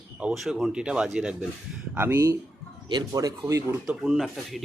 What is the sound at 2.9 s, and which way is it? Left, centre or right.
Speech, right.